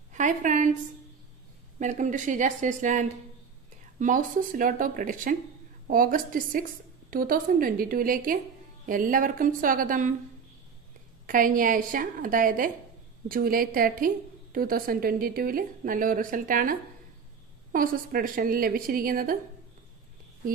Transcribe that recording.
Hi friends, welcome to Sheeja's Tasteland. Mouses Lotto prediction August 6, 2022-ലേക്ക് എല്ലാവർക്കും സ്വാഗതം. കഴിഞ്ഞ ആഴ്ച, അതായത് July 30, 2022-ൽ നല്ലൊരു റിസൾട്ടാണ് മൗസസ് പ്രഡിക്ഷനിൽ ലഭിച്ചിരിക്കുന്നത്.